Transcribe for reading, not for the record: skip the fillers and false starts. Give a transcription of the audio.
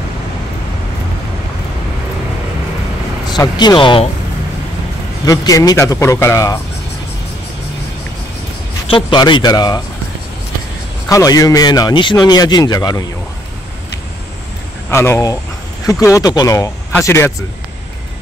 さっきの物件見たところからちょっと歩いたら、かの有名な西宮神社があるんよ。福男の走るやつ。